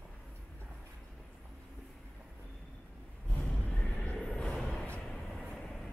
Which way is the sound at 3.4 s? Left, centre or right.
Left.